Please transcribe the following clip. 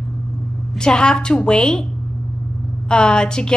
To have to wait to get